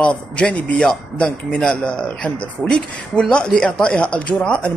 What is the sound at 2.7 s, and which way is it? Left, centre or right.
Speech, centre.